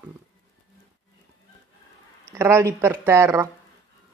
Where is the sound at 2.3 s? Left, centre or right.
Centre.